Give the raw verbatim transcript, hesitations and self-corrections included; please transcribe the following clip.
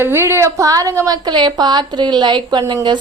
Video பாருங்க மக்களே, பார்த்துட்டு லைக் பண்ணுங்க.